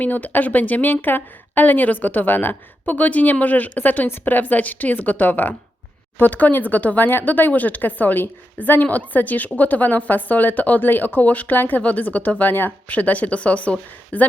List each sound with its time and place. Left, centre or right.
0.0 s speech: left